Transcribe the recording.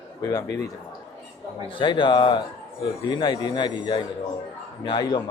ဝေဖန်ပေးစေချင်ပါတယ်ရိုက်တာဟို day night day night တွေရိုက်နေတော့အများကြီးတော့။